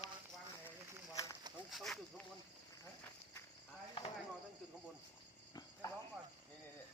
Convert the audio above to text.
ต้องจุดข้างบน ต้องจุดข้างบน นี่